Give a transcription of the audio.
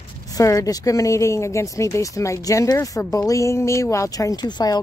For discriminating against me based on my gender, for bullying me while trying to file